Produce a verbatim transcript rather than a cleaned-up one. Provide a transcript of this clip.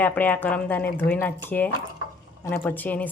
આપણે આ કરમદાને ધોઈ નાખીએ અને પછી એની.